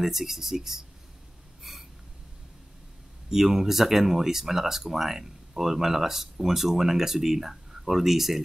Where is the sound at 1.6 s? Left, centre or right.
Centre.